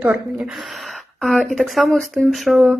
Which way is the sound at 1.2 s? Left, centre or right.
Centre.